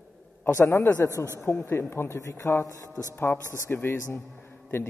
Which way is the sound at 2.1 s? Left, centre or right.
Left.